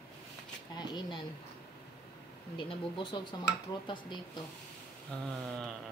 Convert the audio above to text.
Kainan. Hindi nabubusog sa mga prutas dito. Ah.